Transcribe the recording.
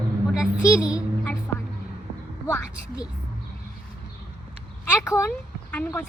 ওটা Seely R fun. Watch this. এখন আমি কথা।